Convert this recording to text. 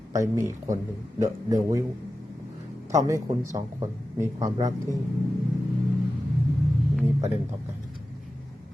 ไปมีอีกคนหนึ่ง The Devil ทำให้คุณสองคนมีความรักที่ มีประเด็นต่อกัน